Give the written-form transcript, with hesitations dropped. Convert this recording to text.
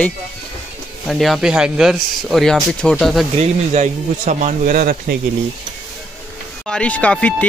And यहाँ पे hangers और यहाँ पे छोटा सा ग्रिल मिल जाएगी कुछ सामान वगैरह रखने के लिए। बारिश काफ़ी तेज।